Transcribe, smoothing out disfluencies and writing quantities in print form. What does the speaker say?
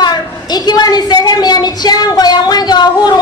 Ikiwa ni sehemu ya michango ya Mwenge wa Uhuru.